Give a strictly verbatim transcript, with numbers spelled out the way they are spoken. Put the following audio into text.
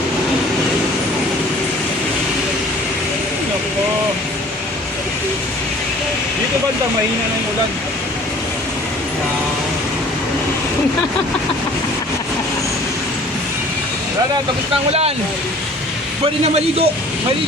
Nako. Dito banda, mahina na yung ulan. Wala na, tapos na ang ulan. Pwede na maligo. Maligo.